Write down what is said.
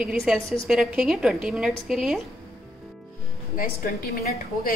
Degree Celsius पे रखेंगे 20 minutes के लिए। गाइस 20 मिनट हो गए।